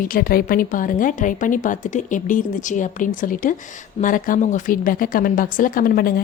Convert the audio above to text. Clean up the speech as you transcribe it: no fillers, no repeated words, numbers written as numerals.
வீட்டில் ட்ரை பண்ணி பாருங்கள். ட்ரை பண்ணி பார்த்துட்டு எப்படி இருந்துச்சு அப்படின்னு சொல்லிட்டு மறக்காமல் உங்கள் ஃபீட்பேக்கை கமெண்ட் பாக்ஸில் கமெண்ட் பண்ணுங்கள்.